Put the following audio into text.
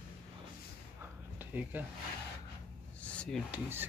ठीक है, CT।